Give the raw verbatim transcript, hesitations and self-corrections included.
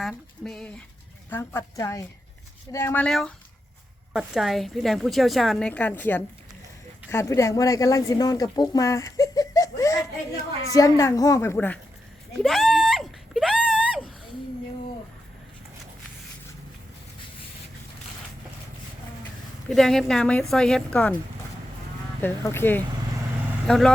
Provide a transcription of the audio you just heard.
มีทั้งปัจจัย พี่แดงมาเร็ว ปัจจัย พี่แดงผู้เชี่ยวชาญในการเขียน ขาดพี่แดงเมื่อไรกำลังสินอนกับปุ๊กมา เสียงดังห้องไปพูดนะพี่แดง พี่แดง พี่แดงเฮ็ดงานมาเฮ็ดซอยเฮ็ดก่อน เออโอเค แล้วรอ